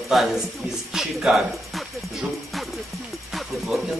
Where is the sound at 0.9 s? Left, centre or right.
Centre.